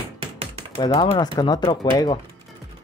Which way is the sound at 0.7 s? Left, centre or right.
Centre.